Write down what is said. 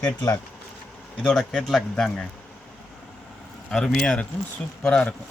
Catalogue, இதோட catalogue தாங்க. அருமையாக இருக்கும், சூப்பராக இருக்கும்.